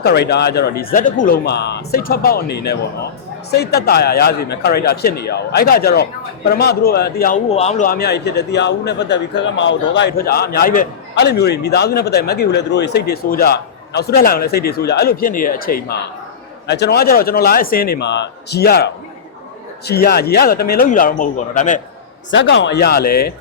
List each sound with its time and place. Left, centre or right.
0.0 s a man's voice: left
22.3 s speech: left